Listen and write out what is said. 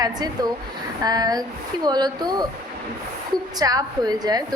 আছে। তো কি বলতো, খুব চাপ হয়ে যায়। তো।